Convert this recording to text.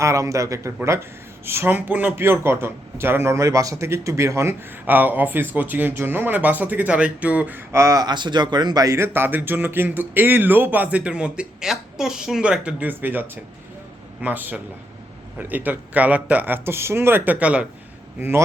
আরামদায়ক একটা প্রোডাক্ট, সম্পূর্ণ পিওর কটন। যারা নর্মালি বাসা থেকে একটু বের হন অফিস কোচিংয়ের জন্য, মানে বাসা থেকে যারা একটু আসা যাওয়া করেন বাইরে, তাদের জন্য কিন্তু এই লো বাজেটের মধ্যে এত সুন্দর একটা ড্রেস পেয়ে যাচ্ছেন মাশাআল্লাহ। আর এটার কালারটা এত সুন্দর একটা কালার।